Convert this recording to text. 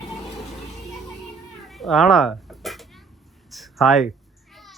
ആണോ? ഹായ്.